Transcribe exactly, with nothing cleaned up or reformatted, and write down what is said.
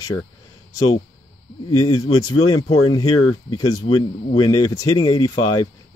So what's really important here, because when, when if it's hitting eighty-five,